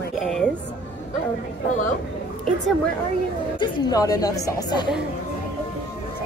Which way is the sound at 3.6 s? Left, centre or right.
Centre.